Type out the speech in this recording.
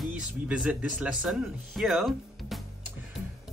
Please revisit this lesson here.